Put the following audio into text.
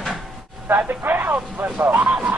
Inside the ground, limbo.